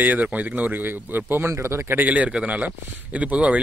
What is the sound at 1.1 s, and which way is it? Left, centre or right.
Speech, right.